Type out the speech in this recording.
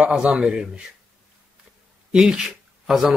Azan verirmiş. İlk azan.